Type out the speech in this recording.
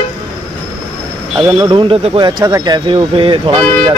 अभी हम लोग ढूंढ रहे थे कोई अच्छा सा कैफ़े वैफे थोड़ा मिल जाता।